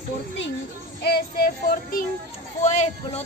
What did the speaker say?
Fortín. Ese fortín fue explotado.